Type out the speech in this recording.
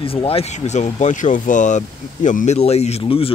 These live streams of a bunch of middle-aged losers.